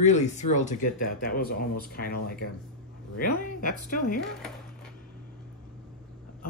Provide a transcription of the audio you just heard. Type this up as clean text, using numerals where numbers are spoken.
Really thrilled to get that. That was almost kind of like a, really? That's still here?